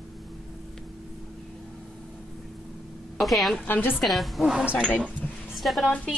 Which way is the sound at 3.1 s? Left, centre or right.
Centre.